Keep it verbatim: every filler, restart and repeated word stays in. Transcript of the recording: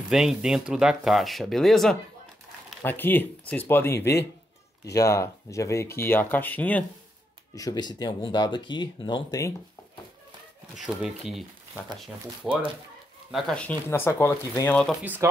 Vem dentro da caixa, beleza? Aqui vocês podem ver, já, já veio aqui a caixinha. Deixa eu ver se tem algum dado aqui. Não tem. Deixa eu ver aqui na caixinha por fora. Na caixinha aqui na sacola aqui vem a nota fiscal.